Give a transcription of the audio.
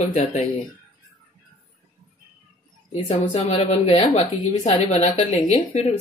पक जाता है। ये समोसा हमारा बन गया। बाकी के भी सारे बना कर लेंगे, फिर।